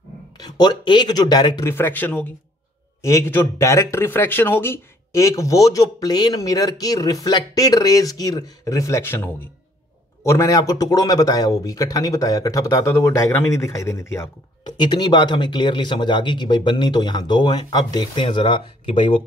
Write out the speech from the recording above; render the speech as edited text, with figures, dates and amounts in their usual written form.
और एक जो डायरेक्ट रिफ्रैक्शन होगी, एक जो डायरेक्ट रिफ्रैक्शन होगी, एक वो जो प्लेन मिरर की रिफ्लेक्टेड रेज की रिफ्लेक्शन होगी। और मैंने आपको टुकड़ों में बताया, वो भी इकट्ठा नहीं बताया, इकट्ठा बताता तो वो डायग्राम ही नहीं दिखाई देनी थी आपको। तो इतनी बात हमें क्लियरली समझ आ गई कि भाई बननी तो यहां दो हैं। अब देखते हैं जरा कि भाई वो